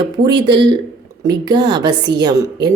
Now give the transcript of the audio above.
புரிதல் மிக அவசியம்.